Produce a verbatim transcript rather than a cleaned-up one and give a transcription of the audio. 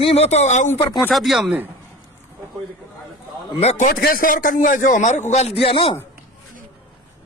नहीं, वो तो ऊपर पहुंचा दिया हमने। मैं कोर्ट केस और करूंगा जो हमारे को गाली दिया ना।